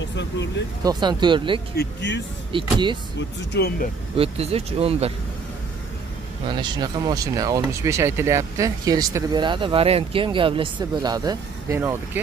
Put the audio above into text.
94lik. 94lik. 200. 200. 33 11. 33 11. Mana shunaqa mashina 65 aytilyapti, kelishtirib beradi. Variantga ham gaplashsa bo'ladi. Denovniki.